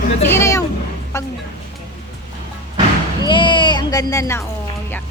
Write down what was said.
Sige na yung pag. Yay! Ang ganda na oh.